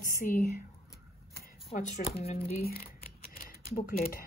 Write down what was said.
Let's see what's written in the booklet.